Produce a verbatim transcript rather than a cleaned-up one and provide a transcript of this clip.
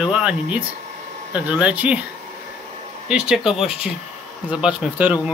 Ani nic. Także leci. I z ciekawości zobaczmy w